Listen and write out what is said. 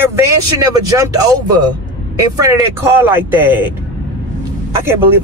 Van should never jumped over in front of that car like that. I can't believe